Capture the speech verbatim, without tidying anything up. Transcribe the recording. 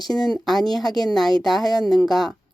아니하겠나이다 하였는가?